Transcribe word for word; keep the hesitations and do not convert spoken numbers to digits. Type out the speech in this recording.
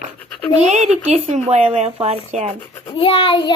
Niye erik yesin boyama yaparken? Ya.